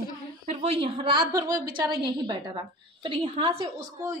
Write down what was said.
फिर वो यहाँ रात भर वो बेचारा यहीं बैठा रहा। फिर यहाँ से उसको।